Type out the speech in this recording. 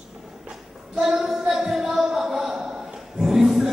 Cela ureflecte lawo magama.